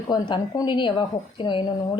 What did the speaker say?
ಅಂತ ಅಂದ್ಕೊಂಡಿನಿ. ಯಾವಾಗ ಹೋಗ್ತೀನೋ ಏನೋ ನೋಡಿ.